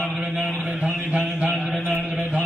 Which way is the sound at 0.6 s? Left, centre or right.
Right.